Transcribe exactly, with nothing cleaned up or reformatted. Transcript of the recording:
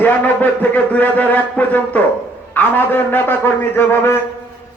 ছিয়ানব্বই থেকে দুই হাজার এক পর্যন্ত আমাদের নেতাকর্মী যেভাবে।